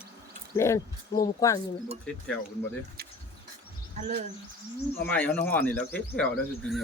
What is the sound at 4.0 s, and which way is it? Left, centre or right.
Speech, right.